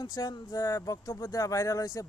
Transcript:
শুনছেন যে বক্তব্য দেওয়া ভাইরাল হয়েছে।